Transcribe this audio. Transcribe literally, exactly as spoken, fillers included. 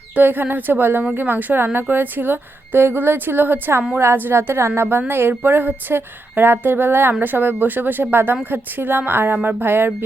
তো এখানে হচ্ছে ব্রয়লার মুরগির মাংস রান্না করেছিল। তো এগুলোই ছিল হচ্ছে আম্মুর আজ রাতে রান্না বান্না। এরপরে হচ্ছে রাতের বেলায় আমরা সবাই বসে বসে বাদাম খাচ্ছিলাম, আর আমার ভাইয়ার।